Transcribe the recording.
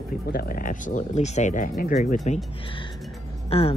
People that would absolutely say that and agree with me.